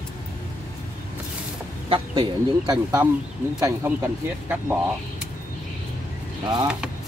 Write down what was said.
Cắt tỉa những cành tăm, những cành không cần thiết cắt bỏ. Đó.